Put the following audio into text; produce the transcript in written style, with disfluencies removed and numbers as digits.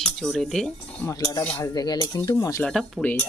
জোরে দিয়ে মশলাটা ভাজতে গেলে কিন্তু মশলাটা পুড়ে যায়।